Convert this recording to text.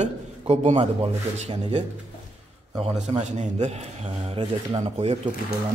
Ko'p bo'lmadi bolalar kelishganiga. Xudo xohlasa, mashina endi radiatorlarni qo'yib, тёплый пол larni.